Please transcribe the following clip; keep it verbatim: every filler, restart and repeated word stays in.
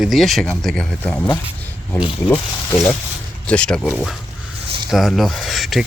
দিয়ে সেখান থেকে হয়তো আমরা হলুদগুলো তোলার চেষ্টা করব। তাহলে ঠিক।